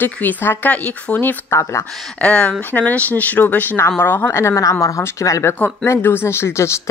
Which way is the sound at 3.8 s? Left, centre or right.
Left.